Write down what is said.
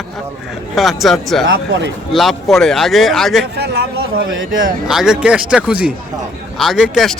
আচ্ছা আচ্ছা, লাভ পরে। লাভ পরে, আগে আগে লাভ লস হবে এটা। আগে ক্যাশটা খুঁজি, আগে ক্যাশটা।